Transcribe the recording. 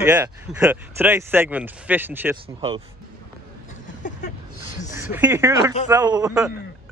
Yeah. Today's segment, fish and chips from Howth. You look so...